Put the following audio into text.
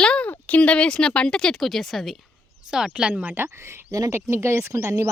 కింద వేసిన పంట చేతికి వచ్చేస్తుంది. సో అట్లా అనమాట. ఏదైనా టెక్నిక్గా చేసుకుంటే అన్నీ.